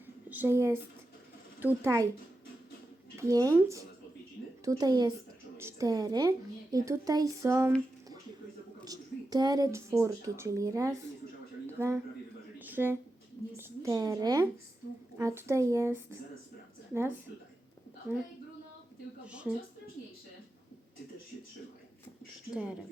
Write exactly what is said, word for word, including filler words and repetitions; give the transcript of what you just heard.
Że jest tutaj pięć, tutaj jest cztery i tutaj są cztery czwórki, czyli raz, dwa, trzy, cztery, a tutaj jest raz, dwa, trzy, cztery.